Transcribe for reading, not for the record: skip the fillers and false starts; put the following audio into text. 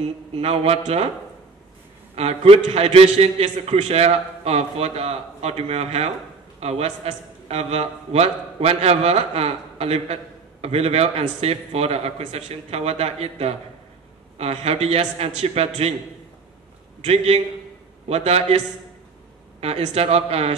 Now water. Good hydration is crucial for the optimal health. Whenever available and safe for the consumption, tap water is the healthiest and cheapest drink. Drinking water is instead of